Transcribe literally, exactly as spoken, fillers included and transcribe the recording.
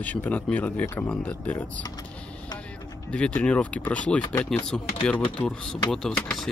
Чемпионат мира две команды отберется. Две тренировки прошло, и в пятницу первый тур, суббота, воскресенье.